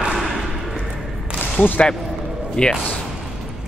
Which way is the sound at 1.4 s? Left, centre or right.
Left.